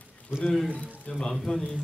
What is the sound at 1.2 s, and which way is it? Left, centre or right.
Speech, centre.